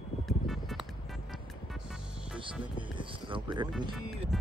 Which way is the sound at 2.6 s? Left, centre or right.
Centre.